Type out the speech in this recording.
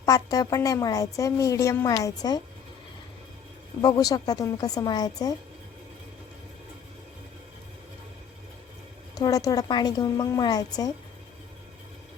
पातळ पण नाही मळायचं आहे, मीडियम मळायचं आहे. बघू शकता तुम्ही कसं मळायचं आहे. थोडं थोडं पाणी घेऊन मग मळायचं आहे.